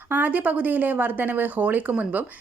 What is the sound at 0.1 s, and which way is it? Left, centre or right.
Speech, right.